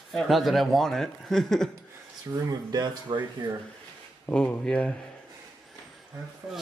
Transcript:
Not that I want it. It's a room of death right here. Oh, yeah. Have fun.